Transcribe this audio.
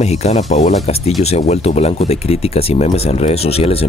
Mexicana Paola Castillo se ha vuelto blanco de críticas y memes en redes sociales en